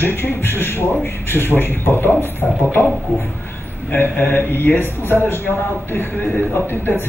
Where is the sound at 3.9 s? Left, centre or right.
Left.